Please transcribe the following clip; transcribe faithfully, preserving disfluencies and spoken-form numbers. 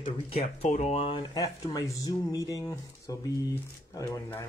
The recap photo on after my Zoom meeting, so it'll be probably around nine.